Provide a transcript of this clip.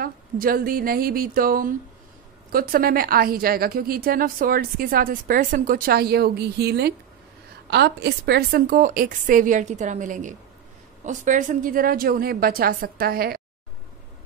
जल्दी नहीं भी तो कुछ समय में आ ही जाएगा, क्योंकि ten of swords के साथ इस पर्सन को चाहिए होगी हीलिंग। आप इस पर्सन को एक सेवियर की तरह मिलेंगे, उस पर्सन की तरह जो उन्हें बचा सकता है।